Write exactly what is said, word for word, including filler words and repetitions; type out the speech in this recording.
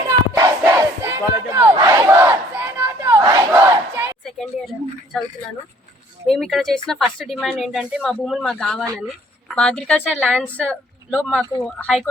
Second year చదువుతున్నాను. మేము ఇక్కడ చేసిన ఫస్ట్ డిమాండ్ ఏంటంటే, మా భూములు మాకు కావాలని. మా అగ్రికల్చర్ ల్యాండ్స్లో మాకు హైకోర్టు.